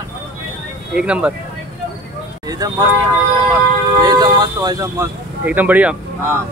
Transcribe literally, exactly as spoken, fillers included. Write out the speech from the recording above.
एक नंबर। एकदम मस्त, एकदम मस्त, एकदम मस्त। एकदम बढ़िया। हाँ।